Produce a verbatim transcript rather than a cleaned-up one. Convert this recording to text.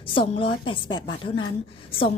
สองร้อยแปดสิบแปด บาทเท่านั้น